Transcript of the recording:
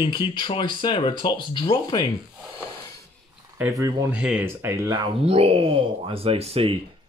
Triceratops dropping. Everyone hears a loud roar as they see